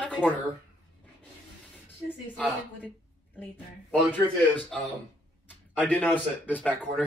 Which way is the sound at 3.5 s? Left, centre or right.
Centre.